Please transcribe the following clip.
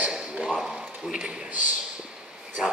One weakness.